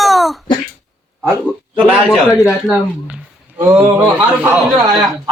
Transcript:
હારું. તો લાલ છે હવે. રાતના ઓહો, હારું કર્યું લ્યો આયા.